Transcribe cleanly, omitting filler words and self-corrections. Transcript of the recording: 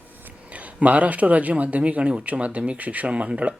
महाराष्ट्र राज्य माध्यमिक आणि उच्च माध्यमिक शिक्षण मंडळ.